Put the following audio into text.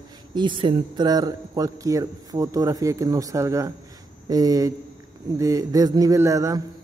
y centrar cualquier fotografía que nos salga desnivelada.